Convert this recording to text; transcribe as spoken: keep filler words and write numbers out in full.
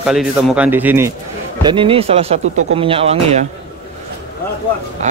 Kali ditemukan di sini. Dan ini salah satu toko minyak wangi ya.